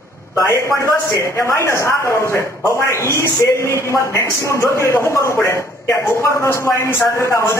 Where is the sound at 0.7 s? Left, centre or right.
Left.